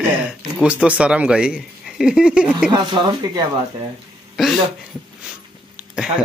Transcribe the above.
कुछ तो शर्म गई। शर्म की क्या बात है, लो।